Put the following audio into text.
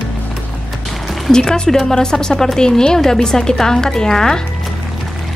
Jika sudah meresap seperti ini, udah bisa kita angkat ya.